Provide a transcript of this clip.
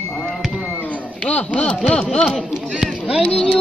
Gaininyu.